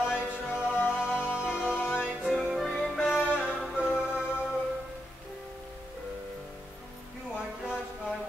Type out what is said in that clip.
I try to remember, you are judged by.